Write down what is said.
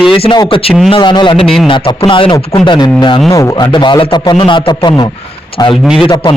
చేసిన ఒక చిన్న దానివల్ల, అంటే నేను నా తప్పు నాదని ఒప్పుకుంటాను, నేను నన్ను అంటే వాళ్ళ తప్పను నా తప్పను, నీది తప్పను.